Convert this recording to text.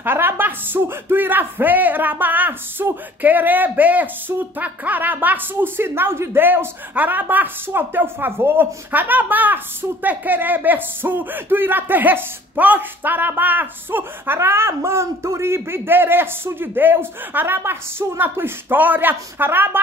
Arabaçu, tu irá ver, Arabaçu, querebeçu, tacarabaçu, o sinal de Deus, Arabaçu ao teu favor, Arabaçu, tequerebeçu, tu irá ter resposta, Arabaçu, Aramanturibidereço de Deus, Arabaçu na tua história, Arabaçu.